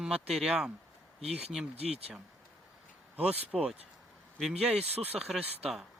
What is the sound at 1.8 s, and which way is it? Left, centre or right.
Speech, centre.